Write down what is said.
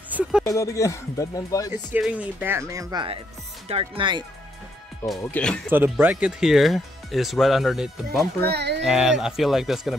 Say that again. Batman vibes? It's giving me Batman vibes. Dark Knight. Oh, okay. So the bracket here is right underneath the bumper, and I feel like that's gonna